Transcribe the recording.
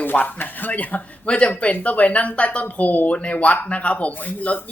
วัดนะ ไม่จำเป็นต้องไปนั่งใต้ต้นโพในวัดนะครับผมลด